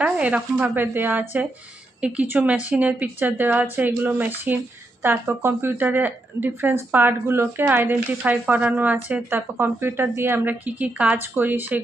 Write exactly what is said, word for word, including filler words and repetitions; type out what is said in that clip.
এরকমভাবে দেওয়া আছে। কিছু মেশিনের পিকচার দেওয়া আছে, এগুলো মেশিন। তারপর কম্পিউটারের ডিফারেন্স পার্টগুলোকে আইডেন্টিফাই করানো আছে। তারপর কম্পিউটার দিয়ে আমরা কি কি কাজ করি সে।